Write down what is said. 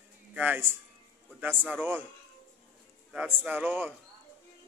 Guys, but that's not all. That's not all.